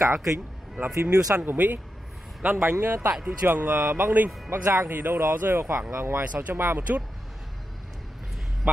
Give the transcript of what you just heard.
Cả kính là phim New Sun của Mỹ. Lăn bánh tại thị trường Bắc Ninh, Bắc Giang thì đâu đó rơi vào khoảng ngoài 630 một chút.